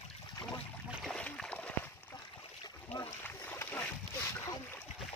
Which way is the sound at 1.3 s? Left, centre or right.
Centre.